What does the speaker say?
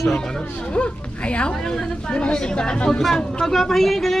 Ayaw? Pagpapahinga ka.